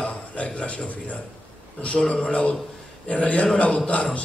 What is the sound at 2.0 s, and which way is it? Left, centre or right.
A man's voice, left.